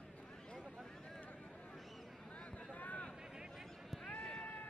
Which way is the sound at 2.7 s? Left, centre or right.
Left.